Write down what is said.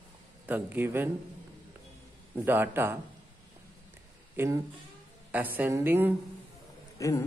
The given data in ascending.